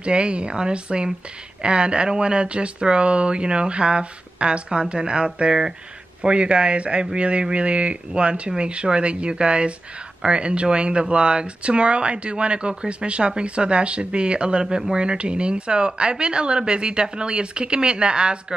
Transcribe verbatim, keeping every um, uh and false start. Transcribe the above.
Day, honestly, and I don't want to just throw, you know, half-ass content out there for you guys. I really, really want to make sure that you guys are enjoying the vlogs. Tomorrow I do want to go Christmas shopping, so that should be a little bit more entertaining. So I've been a little busy, definitely. It's kicking me in the ass, girl.